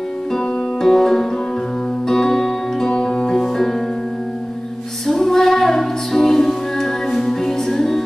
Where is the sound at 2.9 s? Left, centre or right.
Left.